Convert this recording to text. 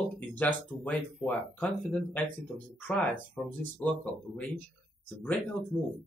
Is just to wait for a confident exit of the price from this local range. The breakout move.